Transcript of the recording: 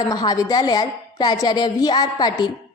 महाविद्यालयात प्राचार्य VR Patil.